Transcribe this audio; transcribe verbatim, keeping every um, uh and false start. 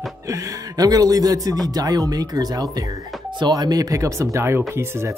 I'm gonna leave that to the dial makers out there. So I may pick up some dial pieces at